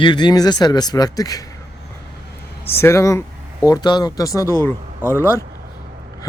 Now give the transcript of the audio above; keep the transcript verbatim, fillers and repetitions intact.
Girdiğimizde serbest bıraktık. Seranın orta noktasına doğru arılar.